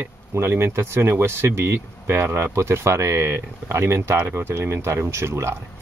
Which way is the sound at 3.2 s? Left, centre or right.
Right.